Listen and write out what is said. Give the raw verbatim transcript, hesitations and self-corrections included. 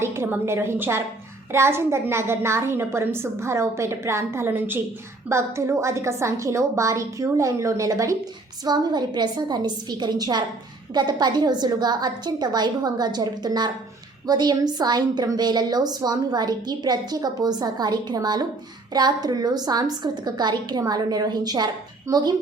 కార్యక్రమం నిర్వహించారు. రాజేందర్ నగర్, నారాయణపురం, సుబ్బారావుపేట ప్రాంతాల నుంచి భక్తులు అధిక సంఖ్యలో భారీ క్యూ లైన్లో నిలబడి స్వామివారి ప్రసాదాన్ని స్వీకరించారు. గత పది రోజులుగా అత్యంత వైభవంగా జరుపుతున్నారు. ఉదయం, సాయంత్రం వేళల్లో స్వామివారికి ప్రత్యేక పూజా కార్యక్రమాలు, రాత్రుల్లో సాంస్కృతిక కార్యక్రమాలు నిర్వహించారు. ముగింపు.